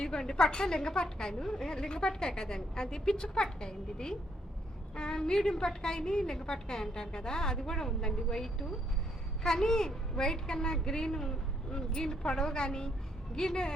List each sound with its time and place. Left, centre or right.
0.0 s a woman's voice: centre